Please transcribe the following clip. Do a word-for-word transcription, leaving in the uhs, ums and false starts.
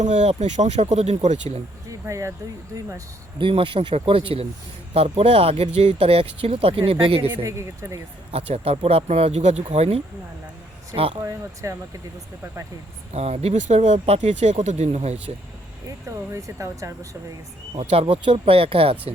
সঙ্গে আপনি সংসার কতদিন করেছিলেন? জি ভাইয়া, দুই দুই মাস। দুই মাস সংসার করেছিলেন। তারপরে আগের যে তার এক্স ছিল তাকে নিয়ে ভেগে গেছে। ভেগে চলে গেছে। আচ্ছা, তারপরে আপনারা যোগাযোগ হয়নি? না না না, সে পরে হচ্ছে আমাকে ডিভোর্স পেপার পাঠিয়ে দিয়েছে। ডিভোর্স পেপার পাঠিয়েছে কতদিন হয়েছে? এই তো হয়েছে, তাও চার বছর হয়ে গেছে। ও, চার বছর প্রায় একাই আছেন।